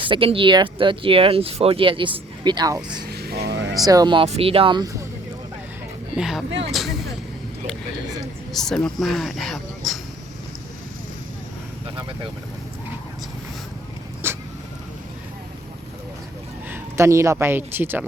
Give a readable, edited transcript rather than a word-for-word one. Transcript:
Second year, third year, and fourth year is without, so more freedom นะครับ สวยมากๆนะครับ แล้วถ้าไม่เติมมันจะหมด ตอนนี้เราไปที่จอด